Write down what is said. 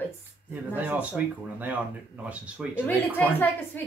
It's Yeah, but they are sweet corn and they are nice and sweet. It really tastes like a sweet.